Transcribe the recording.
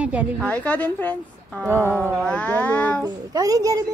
Jollibee. Ah, ikaw din, friends. Oh, wow. Jollibee. Ikaw din, Jollibee.